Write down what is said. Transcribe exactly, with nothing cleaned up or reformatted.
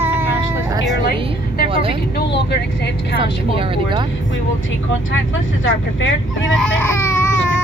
Cashless airline, therefore we can no longer accept cash on board. We will take contactless as our preferred payment method.